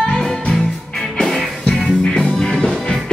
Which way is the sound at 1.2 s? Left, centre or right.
Centre.